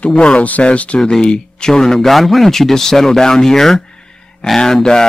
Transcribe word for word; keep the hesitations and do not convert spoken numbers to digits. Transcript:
The world says to the children of God, why don't you just settle down here and uh,